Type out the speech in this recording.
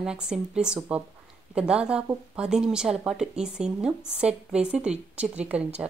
Climax simply superb. ఇక దాదాపు 10 నిమిషాల పాటు ఈ సీన్ను సెట్ వేసి చిత్రీకరించారు.